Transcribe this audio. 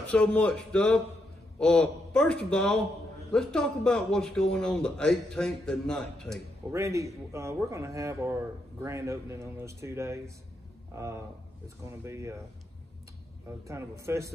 So much stuff. First of all, let's talk about what's going on the 18th and 19th. Well, Randy, we're going to have our grand opening on those 2 days. It's going to be a kind of a festive.